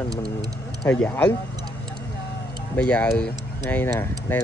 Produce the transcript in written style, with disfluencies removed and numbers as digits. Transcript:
Mình hơi dở. Bây giờ đây nè, đây.